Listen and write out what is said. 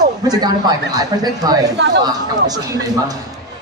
ผู้จัดการฝ่ายขายประเทศไทยลาวกัมพูชาเมียนมา